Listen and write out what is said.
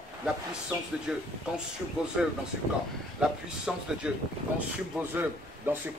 La puissance de Dieu consume vos œuvres dans ce corps. La puissance de Dieu consume vos œuvres dans ce